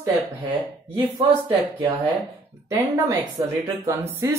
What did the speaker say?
Step है, ये first step क्या है, tandem accelerator consist.